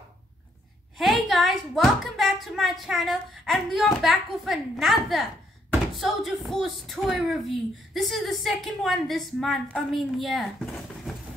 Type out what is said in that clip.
Hey guys, welcome back to my channel, and we are back with another Soldier Force toy review. This is the second one this month, I mean year.